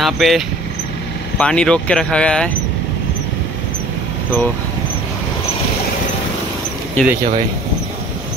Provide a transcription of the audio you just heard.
यहाँ पे पानी रोक के रखा गया है। तो ये देखिए भाई।